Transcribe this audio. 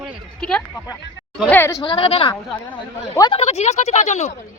কি কে? এটা সোজা থেকে দে না। ওই তো তোকে জিজ্ঞেস করছি তার জন্য।